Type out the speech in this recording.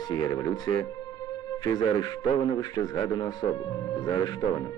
Росія революція, чи заарештовано вищезгадану особу? Заарештовано.